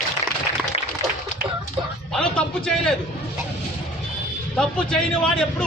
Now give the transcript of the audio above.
మనం తప్పు చేయలేదు. తప్పు చేయని వాడు ఎప్పుడు.